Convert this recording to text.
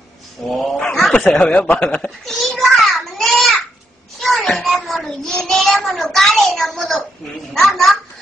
ဩ ပိုက်ဆံရပါလား။ ခရီးသွားတာ မနေ့က ရွှံ့တွေလည်းမလို့ ရေတွေလည်းမလို့ ကားတွေလည်းမလို့ နော်နော်။